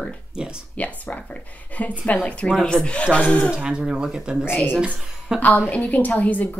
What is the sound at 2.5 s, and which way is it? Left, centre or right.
Speech, centre.